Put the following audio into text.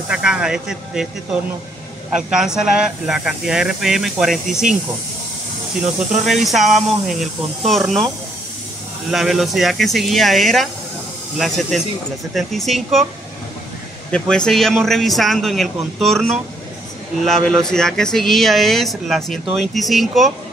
Esta caja de este torno alcanza la cantidad de RPM 45. Si nosotros revisábamos en el contorno, la velocidad que seguía era la 75. Después seguíamos revisando en el contorno, la velocidad que seguía es la 125.